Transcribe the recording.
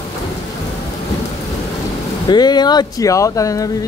1029，大连的 B。